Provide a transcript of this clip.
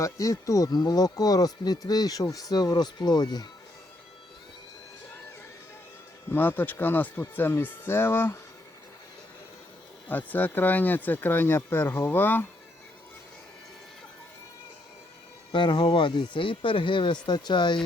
І тут молоко, розплід вийшов, все в розплоді. Маточка у нас тут ця місцева, а ця крайня пергова. Пергова, дивіться, і перги вистачає.